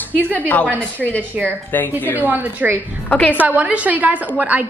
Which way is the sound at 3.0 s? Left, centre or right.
Left.